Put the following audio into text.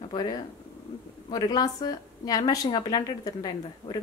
അപ്പോൾ ഒരു ഗ്ലാസ് ഞാൻ മെഷറിംഗ് കപ്പിലാണ് എടുത്തിട്ടുണ്ടായിരുന്നത്. ഒരു